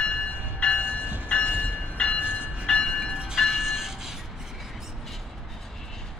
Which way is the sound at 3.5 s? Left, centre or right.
Centre.